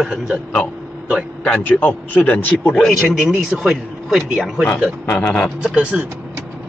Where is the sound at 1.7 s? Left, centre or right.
Left.